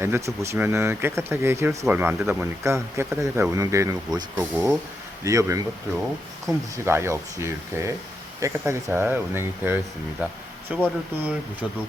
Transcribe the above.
엔진 쪽 보시면은 깨끗하게 키로수가 얼마 안 되다 보니까 깨끗하게 잘 운영되어 있는 거 보이실 거고, 리어 멤버 쪽 큰 부식 아예 없이 이렇게 깨끗하게 잘 운행이 되어 있습니다. 쇼바로들 보셔도.